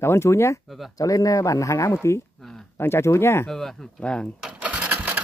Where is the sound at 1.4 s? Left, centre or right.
Left.